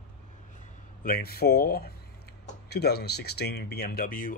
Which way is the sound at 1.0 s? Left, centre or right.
Left.